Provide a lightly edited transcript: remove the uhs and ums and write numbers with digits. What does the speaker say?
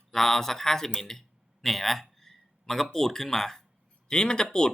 เราเอาสัก50มิลดิเนี่ยเห็นไหม มันก็ปูดขึ้นมา ทีนี้มันจะปูด